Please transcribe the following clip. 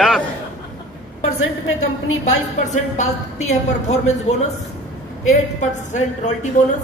Percent में company 22% बांटती है performance bonus, 8% royalty bonus.